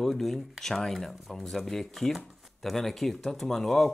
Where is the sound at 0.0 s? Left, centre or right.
Centre.